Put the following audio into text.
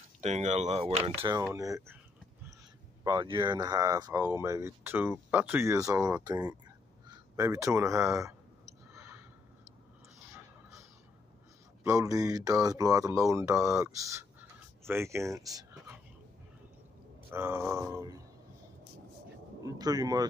Thing got a lot of wear and tear on it. About a year and a half old, maybe two, about 2 years old, I think. Maybe 2.5. Blow the dust, blow out the loading docks, vacants. Pretty much.